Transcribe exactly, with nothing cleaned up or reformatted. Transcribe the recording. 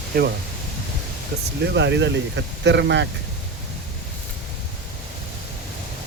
हे बघा, कसले भारी झाले, खतरनाक.